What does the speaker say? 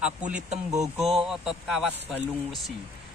Kulit tembogo, otot kawat balung wesi.